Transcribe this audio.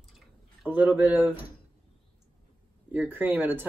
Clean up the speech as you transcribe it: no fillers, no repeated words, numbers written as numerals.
A little bit of your cream at a time.